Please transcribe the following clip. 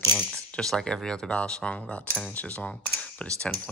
Length, just like every other balisong, about 10 inches long, but it's 10.